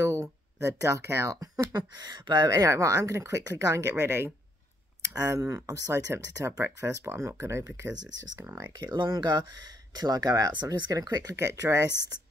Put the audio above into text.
The duck out. But anyway, right, I'm going to quickly go and get ready. I'm so tempted to have breakfast, but I'm not going to because it's just going to make it longer till I go out. So I'm just going to quickly get dressed.